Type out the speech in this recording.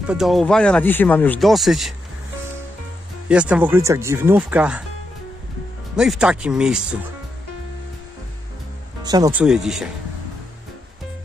Pedałowania na dzisiaj mam już dosyć. Jestem w okolicach Dziwnówka. No i w takim miejscu przenocuję dzisiaj.